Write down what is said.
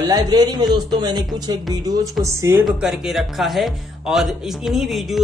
Library में दोस्तों मैंने कुछ एक वीडियोज को सेव करके रखा है और इन्हीं वीडियो।